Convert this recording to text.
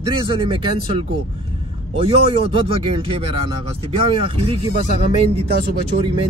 درې ځلې مې کینسل کو او یو یو دوه دوه ګنټې به رانه اخیستې. بیا مې اخري کې بس هغه میندې تاسو به چوري.